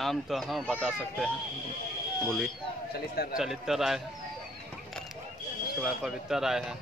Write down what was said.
नाम तो हाँ बता सकते हैं। बोलिए। चलित्तर राय है, उसके बाद पवित्र राय है।